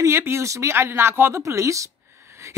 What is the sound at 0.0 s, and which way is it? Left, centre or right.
Speech, right.